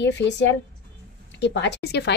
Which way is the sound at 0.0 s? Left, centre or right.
Left.